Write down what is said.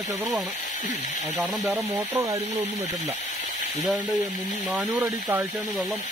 ചെതറുവാണ്. കാരണം വേറെ മോട്ടറോ കാര്യങ്ങളോ ഒന്നും വെച്ചിട്ടില്ല. ഇതാണ്ട് 400 അടി താഴ്ചയാണ് വെള്ളം.